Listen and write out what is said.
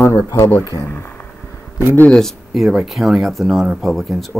Non-Republican. You can do this either by counting up the non-Republicans or